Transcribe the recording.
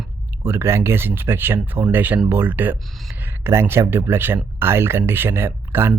ஒரு crankcase inspection, foundation bolt, crankshaft deflection, oil condition,